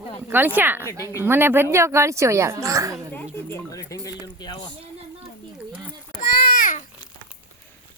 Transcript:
કળશા મને ભરજો કળશો યાર.